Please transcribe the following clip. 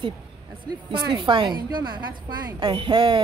Sleep? I sleep fine. You sleep fine. I enjoy my house fine.